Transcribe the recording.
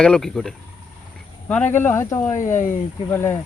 গেল কি করে? মারা গেল হয়তো ওই কি বলে।